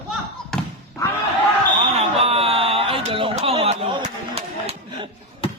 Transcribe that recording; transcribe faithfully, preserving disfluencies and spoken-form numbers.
ကောင်းတာကွာအဲ့တလုံးကောင်းပါလို့။